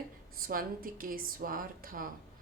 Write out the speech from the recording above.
ಸ್ವಂತಿಕೆ, ಸ್ವಾರ್ಥ.